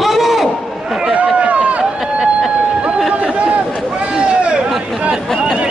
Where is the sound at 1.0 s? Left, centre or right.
Right.